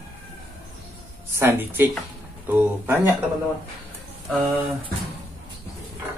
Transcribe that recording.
Sandy Cheek. Tuh banyak teman-teman.